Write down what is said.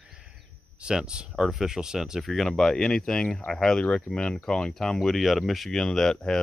Scents, artificial scents. If you're going to buy anything, I highly recommend calling Tom Whitty out of Michigan that